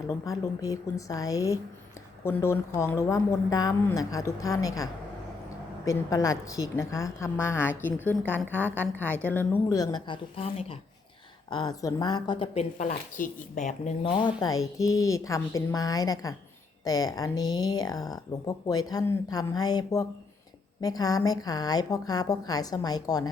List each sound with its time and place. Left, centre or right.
0.3 s speech: centre
5.9 s speech: centre
8.4 s a woman's voice: centre
8.7 s speech: centre